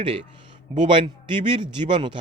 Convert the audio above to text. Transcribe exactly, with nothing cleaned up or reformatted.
Bovine টিবির জীবাণু।